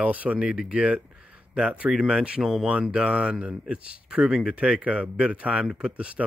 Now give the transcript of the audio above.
Also need to get that three-dimensional one done, and it's proving to take a bit of time to put this stuff.